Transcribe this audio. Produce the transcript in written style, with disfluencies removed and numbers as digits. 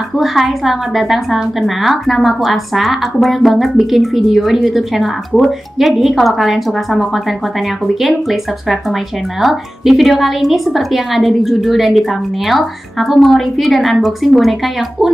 Aku, hai, selamat datang, salam kenal. Namaku Asa, aku banyak banget bikin video di YouTube channel aku. Jadi kalau kalian suka sama konten-konten yang aku bikin, please subscribe to my channel. Di video kali ini, seperti yang ada di judul dan di thumbnail, aku mau review dan unboxing boneka yang unik.